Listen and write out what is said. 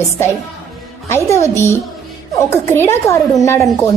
చేస్తాయి. ఐదవది, ఒక క్రీడాకారుడు ఉన్నాడనుకోండి.